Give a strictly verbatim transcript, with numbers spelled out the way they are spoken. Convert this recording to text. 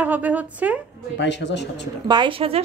হবে হচ্ছে বাইশ হাজার সাতশো টাকা। বাইশ হাজার।